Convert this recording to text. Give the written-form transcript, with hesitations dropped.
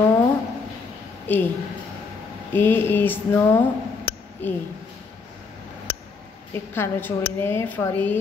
ઈ, ઈ ઈસનો ઈ. એક ખાનું છોડીને ફરી.